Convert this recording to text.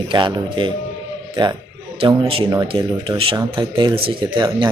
Meskas lug ces tej coob tab sis no ces lug rau sab Thaib teb lug xwb ces tej zaum nyaj.